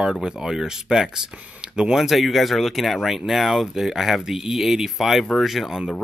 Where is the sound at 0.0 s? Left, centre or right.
Centre.